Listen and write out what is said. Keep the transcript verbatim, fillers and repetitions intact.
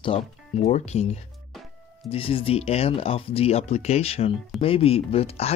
Stop working. This is the end of the application. Maybe, but I